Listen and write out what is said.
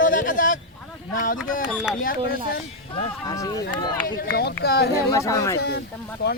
দেখা যাক না, ওদিকে ক্লিয়ার করেছেন, চমৎকার।